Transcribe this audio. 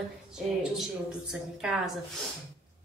Uns produtos aqui em casa.